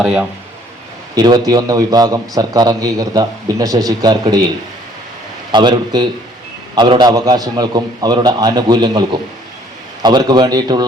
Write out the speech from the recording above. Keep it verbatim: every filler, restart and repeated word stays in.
അറിയാം, ഇരുപത്തിയൊന്ന് വിഭാഗം സർക്കാർ അംഗീകൃത ഭിന്നശേഷിക്കാർക്കിടയിൽ അവർക്ക് അവരുടെ അവകാശങ്ങൾക്കും അവരുടെ ആനുകൂല്യങ്ങൾക്കും അവർക്ക് വേണ്ടിയിട്ടുള്ള.